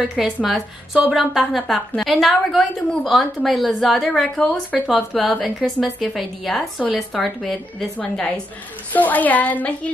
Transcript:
Christmas. Sobrang pack na pack na. And now we're going to move on to my Lazada Recos for 12/12 and Christmas gift ideas. So let's start with this one, guys. So ayan, mahilig